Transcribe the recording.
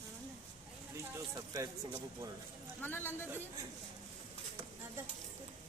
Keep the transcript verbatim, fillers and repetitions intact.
Please do subscribe Singapore Poralu. మన వాళ్ళందరిది. అదే.